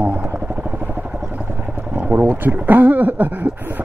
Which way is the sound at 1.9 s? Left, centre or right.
Right.